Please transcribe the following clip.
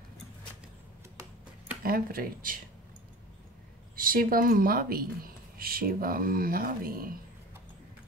Average. Shivam Mavi. Shivam Mavi.